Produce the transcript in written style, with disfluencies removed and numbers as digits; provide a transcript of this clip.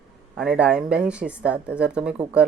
आणि डाळिंब्याही शिजतात. जर तुम्ही कुकर.